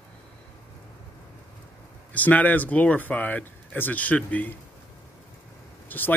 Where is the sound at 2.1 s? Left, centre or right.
Centre.